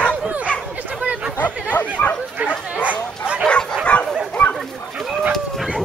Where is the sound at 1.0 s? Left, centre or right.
Right.